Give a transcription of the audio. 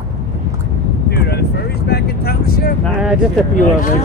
Dude, are the furries back in town this year? Just a few of them.